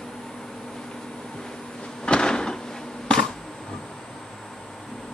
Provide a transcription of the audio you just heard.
(no speech)